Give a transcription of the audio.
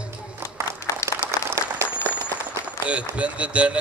Evet, ben de dernek